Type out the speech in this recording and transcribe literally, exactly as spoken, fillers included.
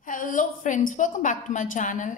Hello friends, welcome back to my channel.